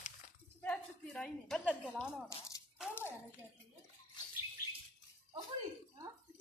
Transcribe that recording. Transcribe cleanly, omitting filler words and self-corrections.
Bella gelana.